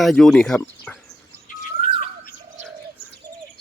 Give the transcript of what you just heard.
อยู่นี่ครับ